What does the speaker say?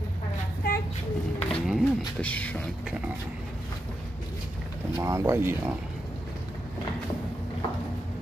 Pikachu. Toma água aí, ó.